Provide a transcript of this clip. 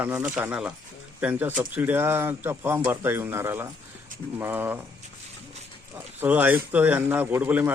कारणानं कानाला त्यांच्या सबसिड्याचा फॉर्म भरता येऊन नाही राहिला. सह आयुक्त यांना गोडबोले.